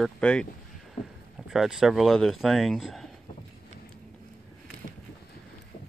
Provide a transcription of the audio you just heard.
Jerkbait. I've tried several other things.